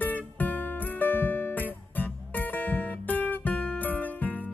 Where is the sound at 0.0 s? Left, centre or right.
Left.